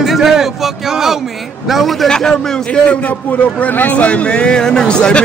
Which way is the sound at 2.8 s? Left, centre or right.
Left.